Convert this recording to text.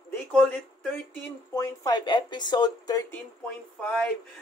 They call it 13.5, episode 13.5.